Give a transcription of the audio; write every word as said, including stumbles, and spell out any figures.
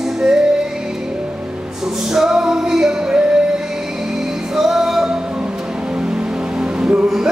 Today. So show me a way. Oh.